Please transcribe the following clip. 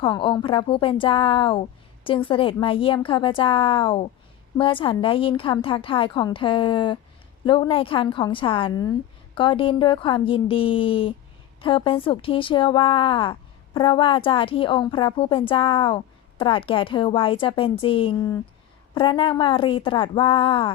ขององค์พระผู้เป็นเจ้า จึงเสด็จมาเยี่ยมข้าพเจ้า เมื่อฉันได้ยินคำทักทายของเธอ ลูกในครรภ์ของฉันก็ดิ้นด้วยความยินดี เธอเป็นสุขที่เชื่อว่า พระวาจาที่องค์พระผู้เป็นเจ้าตรัสแก่เธอไว้จะเป็นจริง พระนางมารีตรัสว่า